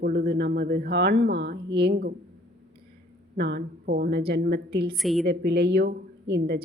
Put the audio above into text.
பொழுது நமது ஆன்மா ஏங்கும். நான் போன ஜன்மத்தில் செய்த பிழையோ இந்த.